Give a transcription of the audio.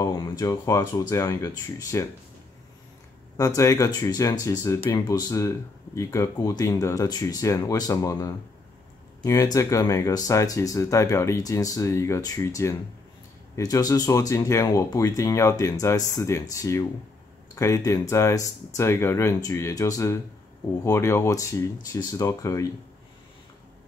我们就画出这样一个曲线。那这一个曲线其实并不是一个固定的曲线，为什么呢？因为这个每个 psi 其实代表粒径是一个区间，也就是说，今天我不一定要点在4.75，可以点在这个 range，也就是5或6或7，其实都可以。